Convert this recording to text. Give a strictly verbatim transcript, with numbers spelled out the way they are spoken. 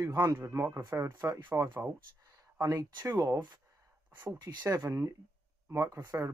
two hundred microfarad thirty-five volts. I need two of forty-seven microfarad.